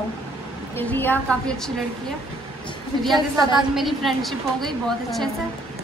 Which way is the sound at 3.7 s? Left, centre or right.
Centre.